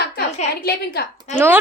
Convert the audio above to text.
ఆయనకి లేపు ఇంకా. నోరు.